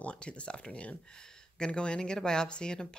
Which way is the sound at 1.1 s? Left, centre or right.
Centre.